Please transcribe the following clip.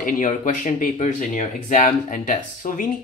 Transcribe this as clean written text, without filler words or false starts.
In your question papers, in your exams and tests. So we